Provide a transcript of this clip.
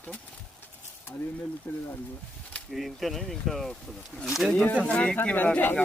అది ఏం వెళ్తలేదు అది కూడా. ఇది ఇంతేనా, ఇంకా వస్తుందా?